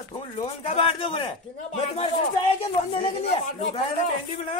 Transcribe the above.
तू लोन का बांट दो बोले। मैं तुम्हारे घर पे आया क्या लोन देने के लिए? लुगाई ने बेंडी बना।